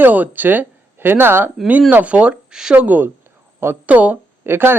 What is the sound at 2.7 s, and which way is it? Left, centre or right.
Speech, right.